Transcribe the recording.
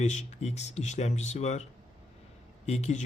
5X işlemcisi var. 2.